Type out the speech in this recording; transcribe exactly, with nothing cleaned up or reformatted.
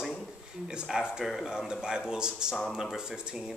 It's after um, the Bible's Psalm number fifteen.